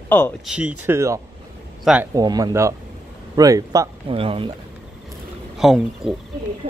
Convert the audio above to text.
27次哦，在我们的瑞芳红谷。